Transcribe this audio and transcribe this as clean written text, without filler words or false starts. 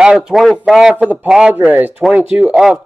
Out of 25 for the Padres, 22 of